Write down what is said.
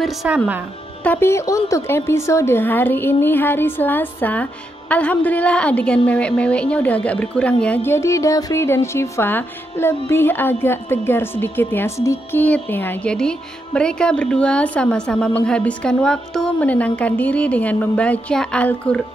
Bersama. Tapi untuk episode hari ini, hari Selasa, alhamdulillah adegan mewek-meweknya udah agak berkurang ya. Jadi Dafri dan Syifa lebih agak tegar sedikit ya, sedikit ya. Jadi mereka berdua sama-sama menghabiskan waktu menenangkan diri dengan membaca Al-Quran.